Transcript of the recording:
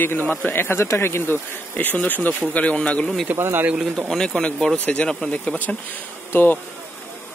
কিন্তু মাত্র 1000 টাকায় কিন্তু এই সুন্দর সুন্দর ফুলকারি ওড়নাগুলো নিতে পারেন। আর এগুলো কিন্তু অনেক অনেক বড় সাইজের, আপনারা দেখতে পাচ্ছেন। তো।